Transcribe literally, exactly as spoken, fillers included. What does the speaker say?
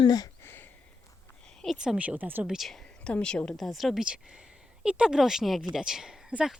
I co mi się uda zrobić, to mi się uda zrobić. I tak rośnie, jak widać. Za